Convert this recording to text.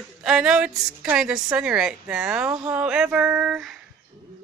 I know it's kind of sunny right now. However,